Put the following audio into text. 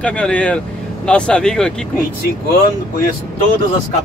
Caminhoneiro. Nosso amigo aqui com 25 anos, conheço todas as